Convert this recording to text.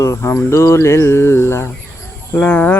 আলহামদুলিল্লাহ, লা।